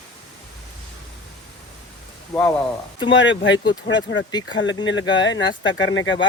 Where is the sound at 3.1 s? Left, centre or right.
Left.